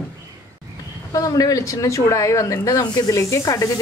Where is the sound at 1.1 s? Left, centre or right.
Left.